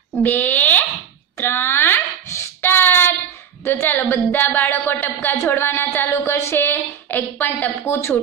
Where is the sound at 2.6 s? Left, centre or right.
Left.